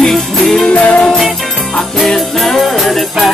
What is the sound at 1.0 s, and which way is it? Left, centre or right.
Music, centre.